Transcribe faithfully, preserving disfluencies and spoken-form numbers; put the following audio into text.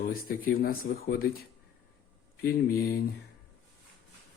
Ось такий в нас виходить пельмень.